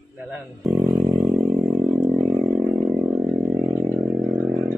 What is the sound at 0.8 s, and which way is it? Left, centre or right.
Vehicle, right.